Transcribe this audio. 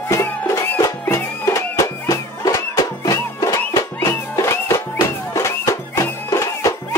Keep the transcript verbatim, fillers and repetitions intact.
(no speech)